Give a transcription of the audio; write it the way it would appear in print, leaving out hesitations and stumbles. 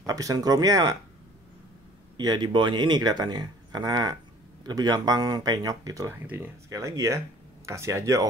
Lapisan chrome-nya ya di bawahnya ini kelihatannya, karena lebih gampang penyok gitulah intinya. Sekali lagi ya, kasih aja.